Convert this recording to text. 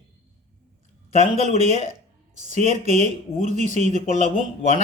தங்களுடைய சேர்க்கையை உறுதி செய்து கொள்ளவும்.